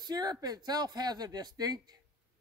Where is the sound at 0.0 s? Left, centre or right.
Right.